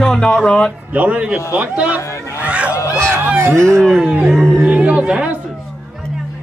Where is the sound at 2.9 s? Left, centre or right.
Right.